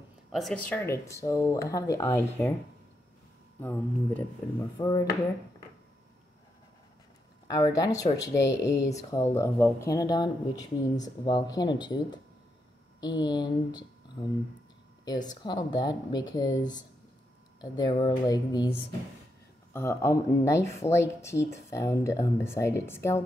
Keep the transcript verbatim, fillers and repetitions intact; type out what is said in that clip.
Let's get started. So I have the eye here. I'll move it a bit more forward here. Our dinosaur today is called a Vulcanodon, which means volcano tooth, and um, it was called that because there were like these uh, um, knife-like teeth found um, beside its skeleton.